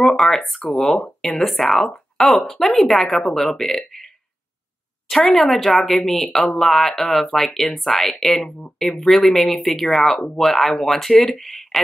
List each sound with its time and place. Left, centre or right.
0.0 s speech: centre
5.3 s speech: centre